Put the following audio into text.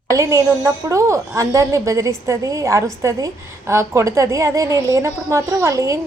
మళ్ళీ నేను ఉన్నప్పుడు అందరినీ బెదిరిస్తుంది, అరుస్తుంది, కొడుతుంది. అదే నేను లేనప్పుడు మాత్రం వాళ్ళు ఏం